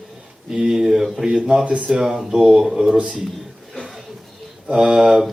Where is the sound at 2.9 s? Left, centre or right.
Right.